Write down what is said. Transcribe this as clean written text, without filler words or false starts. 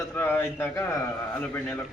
ಹತ್ರ ಇದ್ದಾಗ ಅಲುಬೆಣ್ಣೆ ಎಲ್ಲ.